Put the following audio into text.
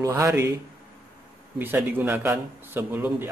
Hari bisa digunakan sebelum di.